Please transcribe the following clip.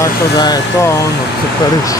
Tako da je to ono, superica.